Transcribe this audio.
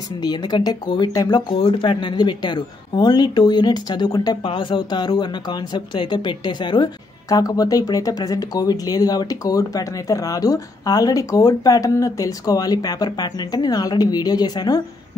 ఎందుకంటే కోవిడ్ టైంలో Covid pattern అనేది పెట్టారు. ఓన్లీ 2 యూనిట్స్ చదువుకుంటే పాస్ అవుతారు అన్న కాన్సెప్ట్స్ అయితే పెట్టేశారు. కాకపోతే ఇప్పుడైతే ప్రజెంట్ కోవిడ్ లేదు కాబట్టి కోవిడ్ ప్యాటర్న్ అయితే రాదు. Already Covid pattern తెలుసుకోవాలి, పేపర్ ప్యాటర్న్ అంటే నేను ఆల్రెడీ వీడియో చేశాను.